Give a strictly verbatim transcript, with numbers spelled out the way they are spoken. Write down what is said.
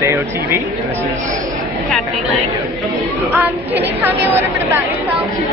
A O T V, and this is Cassie Lang. Um, can you tell me a little bit about yourself?